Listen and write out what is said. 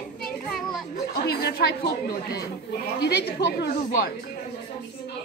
Okay, we're gonna try poke note then. Do you think the poke note will work?